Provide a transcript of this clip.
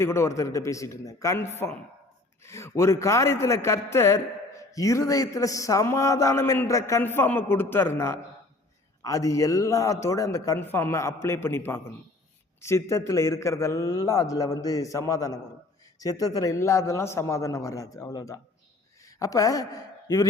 கூட ஒருத்தர்கிட்ட பேசிட்டு இருந்தேன். கன்ஃபார்ம் ஒரு காரியத்தில் கர்த்தர் இருதயத்தில் சமாதானம் என்ற கன்ஃபார்மை கொடுத்தாருன்னா அது எல்லாத்தோட அந்த கன்ஃபார்மை அப்ளை பண்ணி பார்க்கணும். சித்தத்தில் இருக்கிறதெல்லாம் அதில் வந்து சமாதானம் வரும். சித்தத்தில் இல்லாததெல்லாம் சமாதானம் வராது, அவ்வளோதான். அப்போ இவர்.